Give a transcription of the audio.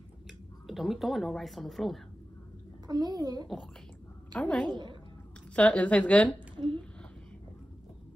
Don't be throwing no rice on the floor now. I'm eating it. Okay. All right. So it tastes good? Mm-hmm.